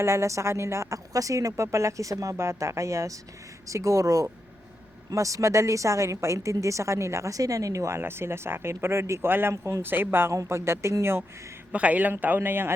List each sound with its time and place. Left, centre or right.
0.0 s a woman's voice: right
2.3 s a woman's voice: right
11.7 s a man's voice: centre